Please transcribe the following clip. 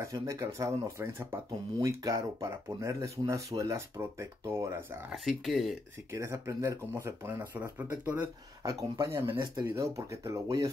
De calzado nos traen zapato muy caro para ponerles unas suelas protectoras. Así que si quieres aprender cómo se ponen las suelas protectoras, acompáñame en este video porque te lo voy a